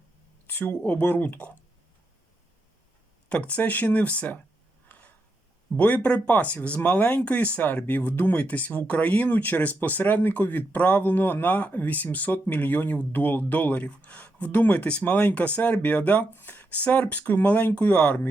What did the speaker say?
цю оборудку. Так це ще не все. Боєприпасів з маленької Сербії, вдумайтесь, в Україну через посередників відправлено на 800 мільйонів доларів. Вдумайтесь, маленька Сербія, да? Сербською маленькою армією.